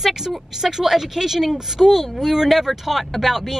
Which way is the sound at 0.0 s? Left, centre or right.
Centre.